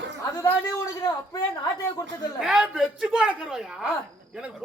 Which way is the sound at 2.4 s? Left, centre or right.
Centre.